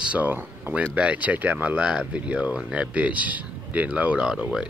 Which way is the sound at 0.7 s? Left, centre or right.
Centre.